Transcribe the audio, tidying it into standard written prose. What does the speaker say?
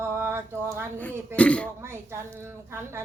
จอกอันนี้เป็นจอกไม้จันทน์ ขันอัน